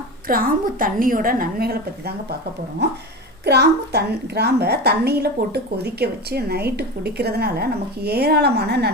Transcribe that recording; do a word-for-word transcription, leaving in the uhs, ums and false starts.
கிராம்பு தண்ணியோட நன்மைகளை பற்றி தாங்க பார்க்க போகிறோம். கிராம்பு தண் கிராம்பை தண்ணியில் போட்டு கொதிக்க வச்சு நைட்டு குடிக்கிறதுனால நமக்கு ஏராளமான.